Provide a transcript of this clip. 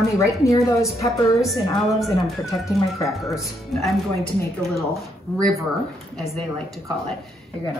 Right near those peppers and olives, and I'm protecting my crackers. I'm going to make a little river, as they like to call it. You're gonna